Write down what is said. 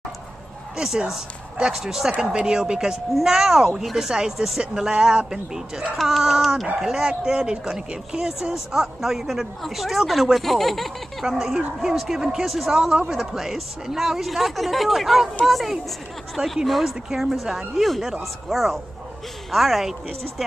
This is Dexter's second video because now he decides to sit in the lap and be just calm and collected. He's going to give kisses. Oh, no, you're still going to withhold from the, he was giving kisses all over the place, and now he's not going to do it. Oh, funny. It's like he knows the camera's on. You little squirrel. All right, this is Dexter.